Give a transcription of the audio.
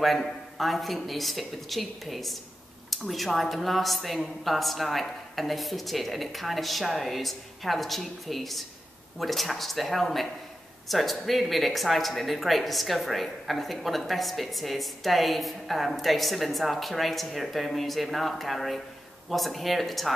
Went, I think these fit with the cheekpiece. We tried them last thing last night and they fitted, and it kind of shows how the cheekpiece would attach to the helmet. So it's really, really exciting and a great discovery. And I think one of the best bits is Dave Simmons, our curator here at Birmingham Museum and Art Gallery, wasn't here at the time.